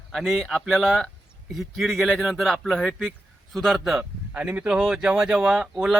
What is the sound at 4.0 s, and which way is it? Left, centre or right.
Speech, right.